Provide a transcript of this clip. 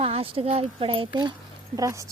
ఫాస్ట్గా ఇప్పుడైతే డ్రెస్.